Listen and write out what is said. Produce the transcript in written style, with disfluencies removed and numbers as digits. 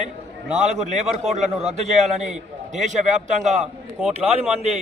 4 labour కోడ్లను రద్దు చేయాలని దేశవ్యాప్తంగా కోట్లాది మంది.